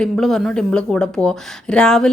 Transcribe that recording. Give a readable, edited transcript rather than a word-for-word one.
Dimple പറഞ്ഞു, dimple കൂടെ പോവോ. രാവിലെ.